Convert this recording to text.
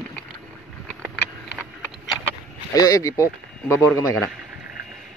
Ayo, ipok. Babor gamay kana.